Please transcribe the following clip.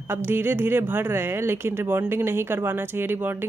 अब धीरे धीरे बढ़ रहे हैं, लेकिन रिबॉन्डिंग नहीं करवाना चाहिए। रिबॉन्डिंग।